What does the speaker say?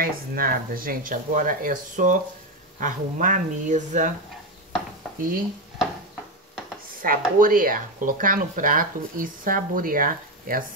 Mais nada, gente. Agora é só arrumar a mesa e saborear. Colocar no prato e saborear.